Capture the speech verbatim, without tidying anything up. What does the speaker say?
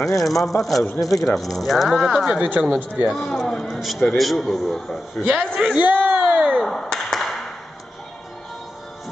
No nie, mam bata już, nie wygram. No. Ja mogę tobie wyciągnąć dwie. Cztery ruchy było, patrz. Jest! Jej!